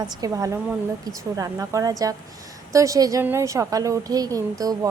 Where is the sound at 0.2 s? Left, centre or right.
Centre.